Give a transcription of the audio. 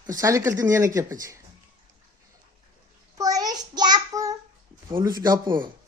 ಶಾಲೆ ಕಲ್ತಿಂದ ಏನಕ್ಕೆ ಅಪ್ಪಾಜಿ? Police gap. Police gap.